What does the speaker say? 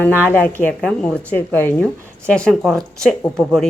നാലാക്കിയൊക്കെ മുറിച്ച് കഴിഞ്ഞു. ശേഷം കുറച്ച് ഉപ്പുപൊടി.